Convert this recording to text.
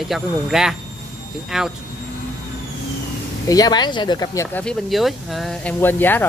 Cho cái nguồn ra, chữ out. Thì giá bán sẽ được cập nhật ở phía bên dưới. Em quên giá rồi.